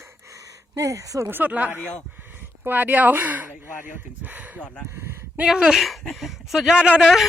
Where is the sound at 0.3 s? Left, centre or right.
Right.